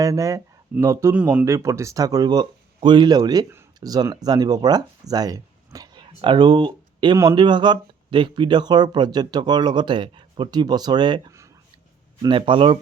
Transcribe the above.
নতুন মন্দিৰ প্ৰতিষ্ঠা কৰিলে বুলি জানিব পৰা যায়। আৰু এই মন্দিৰভাগত দেশ বিদেশৰ পৰ্যটকৰ লগতে প্ৰতি বছৰে নেপালৰ।